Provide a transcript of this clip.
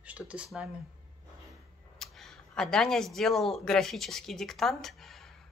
Что ты с нами. А Даня сделал графический диктант.